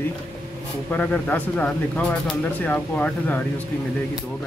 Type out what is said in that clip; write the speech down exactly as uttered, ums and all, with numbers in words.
ऊपर अगर दस हज़ार लिखा हुआ है तो अंदर से आपको आठ हज़ार ही उसकी मिलेगी दो।